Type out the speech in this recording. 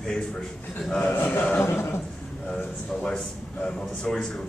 Paid for it. It's my wife's Montessori school.